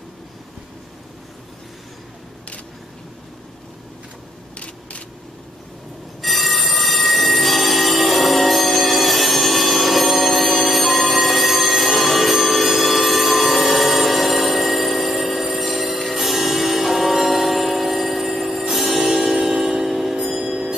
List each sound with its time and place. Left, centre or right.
6.2 s train: centre
16.2 s music: centre
19.5 s a sound: centre
19.9 s bell: centre